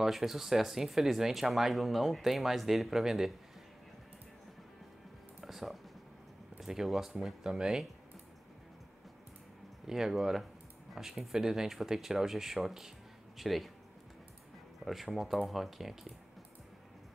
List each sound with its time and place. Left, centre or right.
0.0 s speech: centre
5.4 s a sound: centre
6.6 s speech: centre
9.8 s speech: centre
14.9 s speech: centre